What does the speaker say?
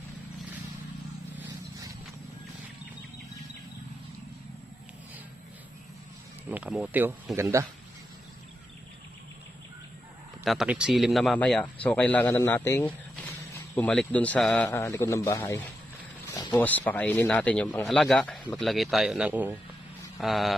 Ng kamote oh, ang ganda. Tatakip silim na mamaya. So kailangan na nating bumalik dun sa likod ng bahay. Tapos pakainin natin yung mga alaga. Maglagay tayo ng